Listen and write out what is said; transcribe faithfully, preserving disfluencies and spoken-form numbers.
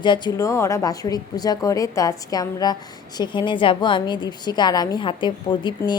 পূজা ছিল, ওরা বাৎসরিক পূজা করে। তো আজকে আমরা সেখানে যাব, আমি, দীপশিখা আর আমি হাতে প্রদীপ নিয়ে।